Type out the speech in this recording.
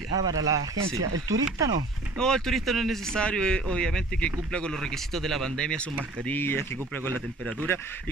Ah, para la agencia. Sí. ¿El turista no? No, el turista no es necesario, obviamente que cumpla con los requisitos de la pandemia, sus mascarillas, que cumpla con la temperatura.